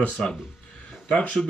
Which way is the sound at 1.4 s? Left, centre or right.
Centre.